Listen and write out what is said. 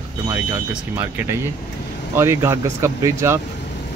हमारी गागस की मार्केट है ये, और ये गागस का ब्रिज आप।